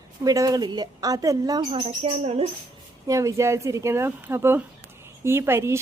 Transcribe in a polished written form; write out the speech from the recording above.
വിടവുകളില്ലേ, അതെല്ലാം അടയ്ക്കാമെന്നാണ് ഞാൻ വിചാരിച്ചിരിക്കുന്നത്. അപ്പോൾ ഈ പരീക്ഷ.